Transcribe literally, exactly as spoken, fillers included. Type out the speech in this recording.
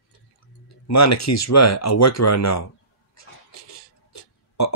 Monica, he's right. I work right now.